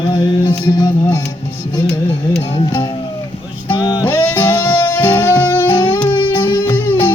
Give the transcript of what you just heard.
Esi μάνα μ' σ'